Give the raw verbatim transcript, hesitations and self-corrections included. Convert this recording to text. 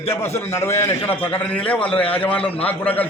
బస్సులు నడవయని ఎక్కడ ప్రకటన చేయలే. వాళ్ళ యాజమాన్యం నాకు కూడా.